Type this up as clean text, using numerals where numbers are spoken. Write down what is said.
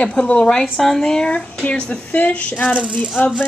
I put a little rice on there. Here's the fish out of the oven.